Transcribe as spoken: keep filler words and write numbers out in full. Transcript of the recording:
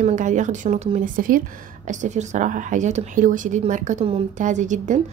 قاعد ياخدوا شنطهم من السفير. السفير صراحة حاجاتهم حلوة شديد، ماركتهم ممتازة جدا.